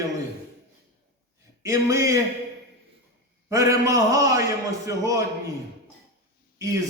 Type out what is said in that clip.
І ми перемагаємо сьогодні. І